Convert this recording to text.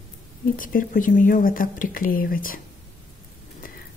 И теперь будем ее вот так приклеивать.